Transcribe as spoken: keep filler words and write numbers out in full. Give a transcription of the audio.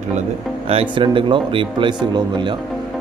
ഉള്ളത്. ആക്സിഡൻറ്റുകളോ റീപ്ലേസുകളോ ഒന്നുമില്ല.